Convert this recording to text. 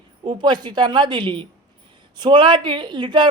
उपस्थितांना दिली. 16 लिटर.